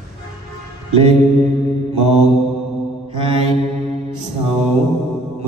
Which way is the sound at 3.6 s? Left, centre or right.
Right.